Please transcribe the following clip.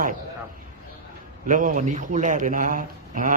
ครับ แล้วว่าวันนี้คู่แรกเลยนะ